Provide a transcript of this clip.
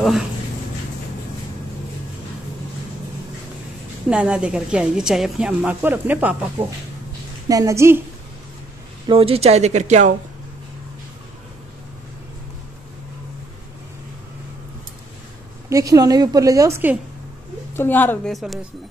नैना दे करके आएगी चाय अपनी अम्मा को और अपने पापा को। नैना जी लो जी चाय दे करके आओ। ये खिलौने भी ऊपर ले जाओ उसके, चलो यहाँ रख दे इस वाले इसमें।